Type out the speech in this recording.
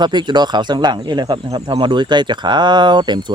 ครับพริกจะดอขาวสังล่างนี่เลยครับนะครับถ้ามาดูใกล้จะขาวเต็มสวน